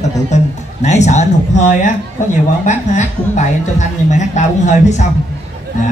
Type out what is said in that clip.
Là tự tin. Nãy sợ anh hụt hơi á, có nhiều bạn bác hát cũng bài anh Châu Thanh nhưng mà hát ba bốn hơi mới xong.